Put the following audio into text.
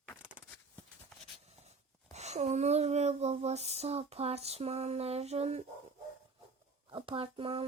Onur ve babası apartmanların.